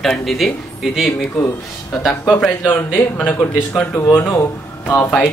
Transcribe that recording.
అండి. ఇది మీకు తక్కువ ప్రైస్ లో ఉంది. మనకు డిస్కౌంట్ ఓను 5.